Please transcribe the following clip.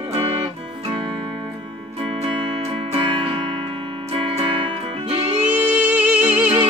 All for you.